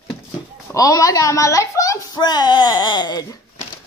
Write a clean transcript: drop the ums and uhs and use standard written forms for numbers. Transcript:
Oh my god, my lifelong friend.